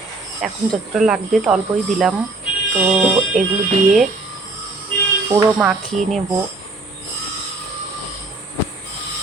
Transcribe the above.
এখন যতটা লাগবে তো অল্পই দিলাম। তো এগুলো দিয়ে পুরো মাখিয়ে নেব।